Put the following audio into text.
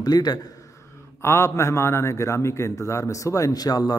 Complete है। आप मेहमानान गिरामी के इंतज़ार में सुबह इंशाअल्लाह।